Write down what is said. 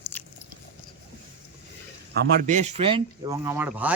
আমার best friend এবং আমার ভাই।